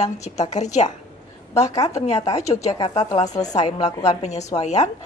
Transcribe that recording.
Cipta Kerja. Bahkan ternyata Yogyakarta telah selesai melakukan penyesuaian.